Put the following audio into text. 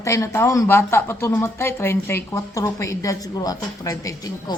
Na taon, bata pa to namatay, 34 pa edad siguro ato, 35.